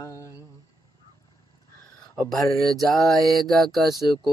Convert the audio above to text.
भर जाएगा कशकोल।